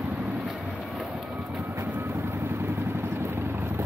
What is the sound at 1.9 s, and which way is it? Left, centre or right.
Vehicle, right.